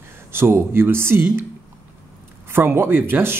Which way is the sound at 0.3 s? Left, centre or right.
Right.